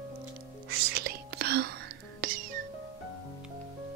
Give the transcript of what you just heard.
Sleep phones.